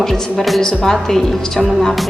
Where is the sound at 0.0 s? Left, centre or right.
Centre.